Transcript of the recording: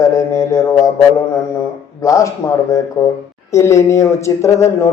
ತಲೆ ಮೇಲಿರುವ ಬಲೂನ್ ಅನ್ನು ಬ್ಲಾಸ್ಟ್ ಮಾಡಬೇಕು. ಇಲ್ಲಿ ನೀವು ಚಿತ್ರದಲ್ಲಿ.